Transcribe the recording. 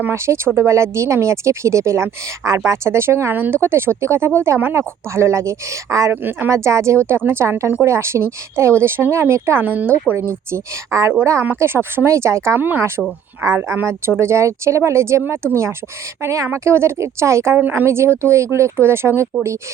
আমার সেই ছোটোবেলার দিন আমি আজকে ফিরে পেলাম। আর বাচ্চাদের সঙ্গে আনন্দ করতে সত্যি কথা বলতে আমার না খুব ভালো লাগে। আর আমার যা যেহেতু এখনও চান টান করে আসেনি, তাই ওদের সঙ্গে আমি একটু আনন্দও করে নিচ্ছি। আর ওরা আমাকে সবসময় চায়, কাম্মা আসো। আর আমার ছোটো জায়ের ছেলে বলে, জেম্মা তুমি আসো। মানে আমাকে ওদের চাই, কারণ আমি যেহেতু এইগুলো একটু ওদের সঙ্গে করি।